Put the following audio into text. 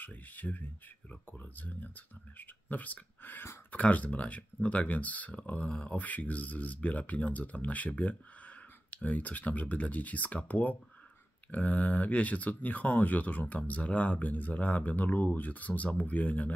69, rok urodzenia, co tam jeszcze? No wszystko. W każdym razie. No tak więc Owsik zbiera pieniądze tam na siebie i coś tam, żeby dla dzieci skapło. Wiecie, co nie chodzi o to, że on tam zarabia, nie zarabia. No ludzie, to są zamówienia. No.